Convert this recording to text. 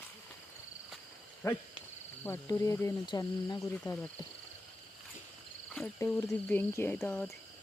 ಹೊಟ್ಟೆ ಉರಿಯೋದೇನು, ಚೆನ್ನಾಗಿ ಉರಿತದ ಹೊಟ್ಟೆ. ಹೊಟ್ಟೆ ಉರ್ದು ಬೆಂಕಿ ಆಯ್ತದೆ.